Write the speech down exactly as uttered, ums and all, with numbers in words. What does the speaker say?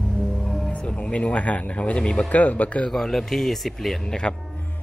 ในส่วนของเมนูอาหารนะครับก็จะมีเบอร์เกอร์เบอร์เกอร์ก็เริ่มที่ สิบ เหรียญนะครับ